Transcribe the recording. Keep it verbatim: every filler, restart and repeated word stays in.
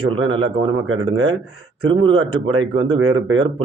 சொல்கிறேன், நல்லா கவனமாக கேட்டுடுங்க. திருமுருகாற்றுப்படைக்கு வந்து வேறு பெயர்.